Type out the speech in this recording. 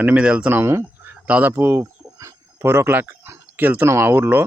బండి మీద వెళ్తున్నాము. దాదాపు 4 o'clockకి వెళ్తున్నాము ఆ ఊర్లో.